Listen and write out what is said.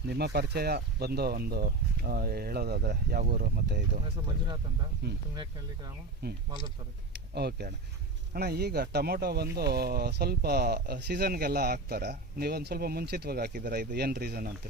ನಿಮ್ಮ ಪರಿಚಯ ಬಂದು ಒಂದು ಹೇಳೋದಾದರೆ ಯಾವ ಊರು ಮತ್ತು ಇದು? ನನ್ನ ಹೆಸರು ಮಂಜುನಾಥ್ ಅಂತ, ಸುಮ್ಮನೆಕ್ನಳ್ಳಿ ಗ್ರಾಮ, ಮಾಲೂರು ತಾಲೂಕು. ಓಕೆ ಅಣ್ಣ. ಅಣ್ಣ, ಈಗ ಟೊಮೊಟೊ ಬಂದು ಸ್ವಲ್ಪ ಸೀಸನ್ಗೆಲ್ಲ ಹಾಕ್ತಾರೆ, ನೀವೊಂದು ಸ್ವಲ್ಪ ಮುಂಚಿತವಾಗಿ ಹಾಕಿದ್ದೀರಾ, ಇದು ಏನು ರೀಸನ್ ಅಂತ?